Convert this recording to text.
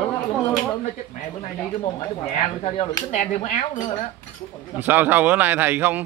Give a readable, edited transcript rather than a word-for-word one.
Nó chết mẹ, bữa nay đi cái môn ở trong nhà rồi sao đi đâu được, tính đem thêm cái áo nữa rồi đó. Sao bữa nay thầy không?